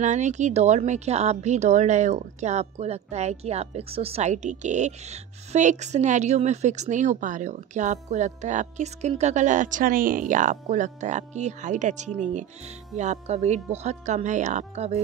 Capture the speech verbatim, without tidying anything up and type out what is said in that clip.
बनाने की दौड़ में क्या आप भी दौड़ रहे हो? क्या आपको लगता है कि आप एक सोसाइटी के फेक सिनेरियो में फिक्स नहीं हो पा रहे हो? क्या आपको लगता है आपकी स्किन का कलर अच्छा नहीं है, या आपको लगता है आपकी हाइट अच्छी नहीं है, या आपका वेट बहुत कम है, या आपका वेट।